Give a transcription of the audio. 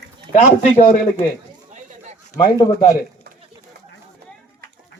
கார்த்திக் அவர்களுக்கு மைல்டு 16.